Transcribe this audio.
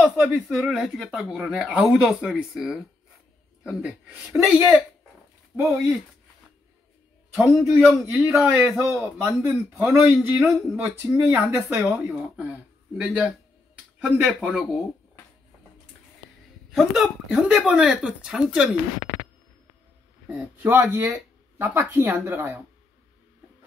서비스를 해주겠다고 그러네. 아우더 서비스. 현대. 근데 이게 뭐 이 정주영 일가에서 만든 버너인지는 뭐 증명이 안 됐어요, 이거. 예. 근데 이제 현대 버너고, 현대 버너의 또 장점이, 기화기에 납박킹이 안 들어가요.